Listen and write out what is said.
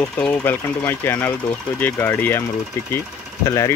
दोस्तों welcome to my channel. दोस्तों ये गाड़ी है मारुति की सेलेरियो।